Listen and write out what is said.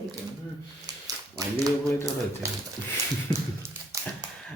വലിയ ചോക്ലേറ്റ് അവിടെ വെച്ചാണ്.